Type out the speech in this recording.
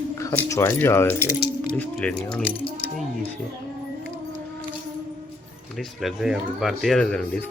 ખર્ચો આવ્યો આવે છે. ડિસ્પ્લેની અણી થઈ ગઈ છે. ડિસ્પ્લે ગઈ આપણે 12-13 હજારની.